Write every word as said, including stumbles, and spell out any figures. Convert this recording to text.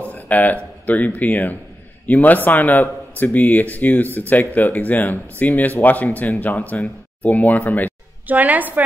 At three P M You must sign up to be excused to take the exam. See Miz Washington Johnson for more information. Join us for